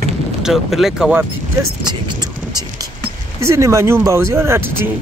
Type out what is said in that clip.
Utapeleka wapi? Just check tu, check. Hizi ni manyumba, usione ati.